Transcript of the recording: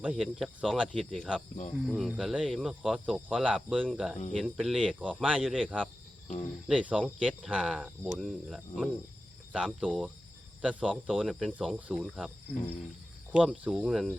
มาเห็นจัก2 อาทิตย์นี่ครับ บ่ ก็เลยมาขอโศกขอลาบเบิ้งก็เห็นเป็นเลขออกมาอยู่เด้ครับ ได้275บนละมันสามตัวแต่สองตัวเนี่ยเป็น20ครับ ความสูงนั้น